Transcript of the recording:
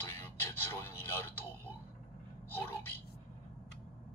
という結論になると思う。滅び。